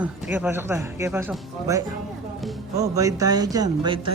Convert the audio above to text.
Sige, pasok tayo. Sige, pasok. Bye. Oh, bayad tayo dyan. Bayad tayo.